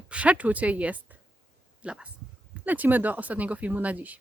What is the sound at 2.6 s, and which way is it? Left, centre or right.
A woman's voice, right.